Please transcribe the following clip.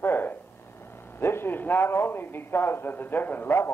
Spirit. This is not only because of the different levels.